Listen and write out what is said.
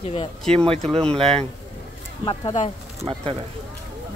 Chi môi tơlưm leng. ມັດເທົ່າໃດ? ມັດເທົ່າໃດ?